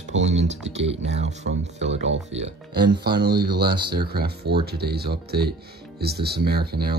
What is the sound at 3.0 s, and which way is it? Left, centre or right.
Speech, right.